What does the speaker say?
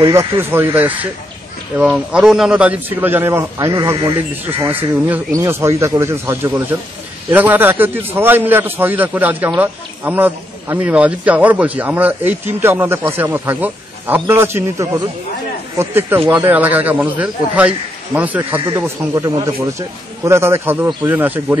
পরিবার থেকে সহযোগিতা এসছে এবং আরও অন্যান্য রাজীব সেগুলো জানে এবং আইনুল হক মল্লিক বিশিষ্ট সমাজসেবী উনিও সহযোগিতা করেছেন, সাহায্য করেছেন। এরকম একটা একত্রিত সবাই মিলে একটা সহযোগিতা করে আজকে আমি রাজীবকে আবার বলছি, আমরা এই টিমটা আপনাদের পাশে আমরা থাকবো। আপনারা চিহ্নিত করুন প্রত্যেকটা ওয়ার্ডের এলাকা এলাকার মানুষদের কোথায় মানুষের খাদ্যদ্রব্য সংকটের মধ্যে পড়েছে, কোথায় তাদের খাদ্যদ্রব্য প্রয়োজন আছে, গরিব।